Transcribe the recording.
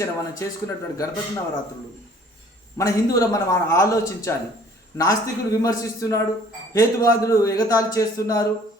మనం చేసుకున్నటువంటి గణపతి నవరాత్రులు మన హిందువులు మనం ఆలోచించాలి. నాస్తికుడు విమర్శిస్తున్నాడు, హేతువాదులు ఎగతాళి చేస్తున్నారు.